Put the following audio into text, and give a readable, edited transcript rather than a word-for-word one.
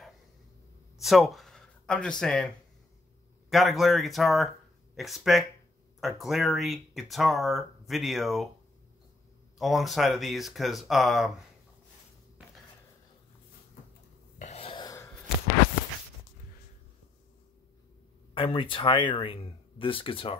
So I'm just saying, got a Glarry guitar. Expect a Glarry guitar video alongside of these, because I'm retiring this guitar.